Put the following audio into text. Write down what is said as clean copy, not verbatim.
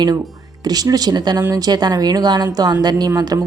వేణువు. కృష్ణుడు చిన్నతనం నుంచే తన వేణుగానంతో అందరినీ.